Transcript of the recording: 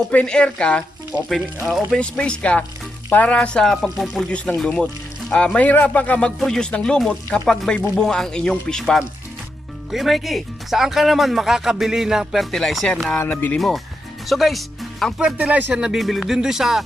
Open air ka, open space ka para sa pagpuproduce ng lumot. Mahirapan ka mag-produce ng lumot kapag may bubong ang inyong fish pond. Kuya Mikey, saan ka naman makakabili ng fertilizer na nabili mo? So guys, ang fertilizer na bibili dun sa